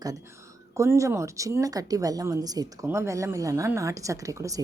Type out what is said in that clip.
கொஞ்சமாக ஒரு சின்ன கட்டி வெல்லம் வந்து சேர்த்துக்கோங்க. வெல்லம் இல்லைன்னா நாட்டு சர்க்கரை கூட.